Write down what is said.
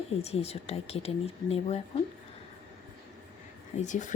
এই যে এঁচোড়টা কেটে নেব এখন। এই যে।